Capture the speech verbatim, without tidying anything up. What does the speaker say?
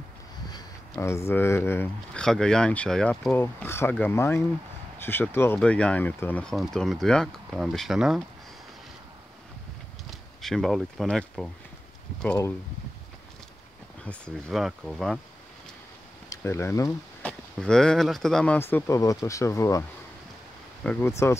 אז חג היין שהיה פה, חג המים, ששתו הרבה יין יותר נכון, יותר מדויק, פעם בשנה. אנשים באו להתפנק פה, כל הסביבה הקרובה אלינו, ולך תדע מה עשו פה באותו שבוע. וקבוצות.